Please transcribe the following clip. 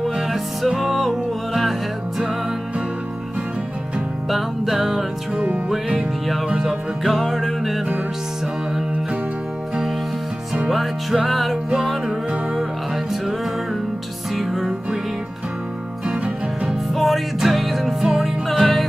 When I saw what I had done, bound down and threw away the hours of her garden and her sun. So I tried to warn her, I turned to see her weep. 40 days and 40 nights.